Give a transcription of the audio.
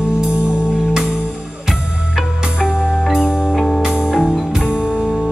(no speech)